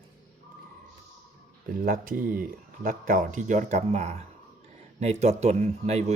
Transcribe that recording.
เป็นรักเก่าที่ย้อนกลับมา ในตัวตนในเวอร์